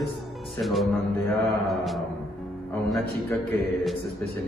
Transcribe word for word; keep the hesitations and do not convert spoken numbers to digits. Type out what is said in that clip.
Se los mandé a, a una chica que se especializa.